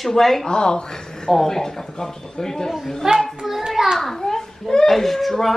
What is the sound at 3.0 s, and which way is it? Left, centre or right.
Speech, centre.